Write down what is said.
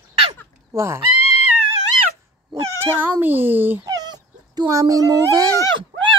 What? Well, tell me. Do you want me to move it?